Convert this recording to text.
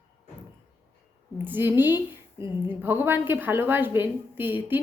যিনি ভগবানকে ভালোবাসবেন তিনি।